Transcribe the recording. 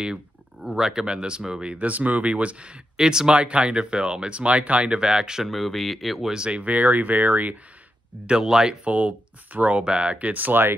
Recommend this movie. This movie was, it's my kind of film. It's my kind of action movie. It was a very, very delightful throwback. It's like